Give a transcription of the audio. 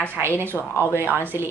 ใช้ในส่วนของ Always On Siri.